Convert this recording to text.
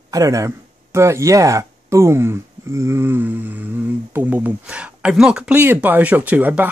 I don't know. But yeah, boom. Boom, boom, boom. I've not completed BioShock 2. I'm about